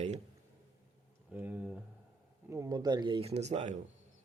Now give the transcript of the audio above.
Ну, модель я їх не знаю.